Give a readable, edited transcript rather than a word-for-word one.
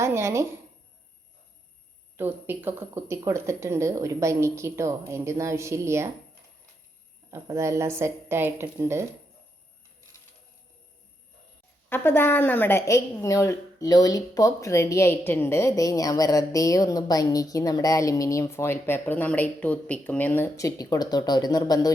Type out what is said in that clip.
ഞാൻ ടൂത്ത് പിക്കൊക്കെ കുത്തി കൊടുത്തിട്ടുണ്ട് ഒരു ഭംഗിക്ക് കേട്ടോ, അതിന്റെ ഒന്നും ആവശ്യമില്ല. അപ്പോൾ അതെല്ലാം സെറ്റായിട്ടുണ്ട്. അപ്പോൾ ദാ നമ്മുടെ egg lollipop ready ആയിട്ടുണ്ട്. ഇതേ ഞാൻ വെറുതെ ഒന്ന് ഭംഗിക്ക് നമ്മുടെ aluminium foil paper നമ്മുടെ ഈ ടൂത്ത് പിക്കുമേ ഒന്ന് ചുറ്റി കൊടുത്തു കേട്ടോ. ഒരു നിർബന്ധം.